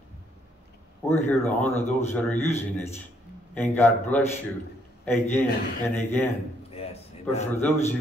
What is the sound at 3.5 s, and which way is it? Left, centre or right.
A man's voice, centre.